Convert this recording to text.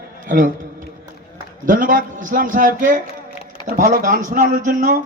Hello, ধন্যবাদ ইসলাম সাহেবকে তার ভালো গান শোনানোর জন্য।